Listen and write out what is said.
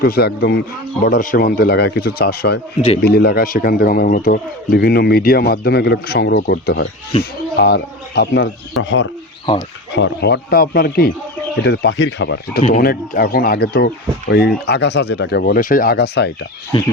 কিছু একদম বর্ডার সীমান্ত এলাকায় কিছু চাষ হয়, বিল এলাকায়, সেখান থেকে আমরা মূলত বিভিন্ন মিডিয়া মাধ্যমে এগুলো সংগ্রহ করতে হয়। আর আপনার হরটা আপনার কি, এটা পাখির খাবার। এটা তো অনেক এখন, আগে তো ওই আগাছা যেটাকে বলে, সেই আগাছা এটা।